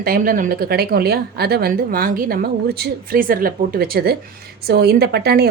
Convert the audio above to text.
டைமில் நம்மளுக்கு கிடைக்கும் இல்லையா, அதை வந்து வாங்கி நம்ம உரித்து ஃப்ரீசரில் போட்டு வச்சது. ஸோ இந்த பட்டாணியை